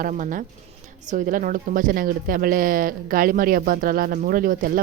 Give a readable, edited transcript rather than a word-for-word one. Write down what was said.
ಮಾರಮ್ಮನ. ಸೊ ಇದೆಲ್ಲ ನೋಡೋಕೆ ತುಂಬ ಚೆನ್ನಾಗಿರುತ್ತೆ. ಆಮೇಲೆ ಗಾಳಿಮಾರಿ ಹಬ್ಬ ಅಂತಾರಲ್ಲ, ನಮ್ಮೂರಲ್ಲಿ ಇವತ್ತೆಲ್ಲ.